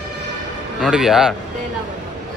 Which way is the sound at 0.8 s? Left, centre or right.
Centre.